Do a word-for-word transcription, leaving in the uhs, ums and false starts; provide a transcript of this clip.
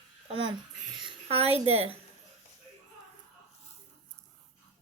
Tamam. Haydi.